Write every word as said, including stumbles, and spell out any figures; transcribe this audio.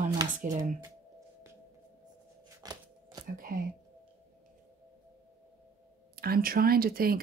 Masculine. Okay. I'm trying to think.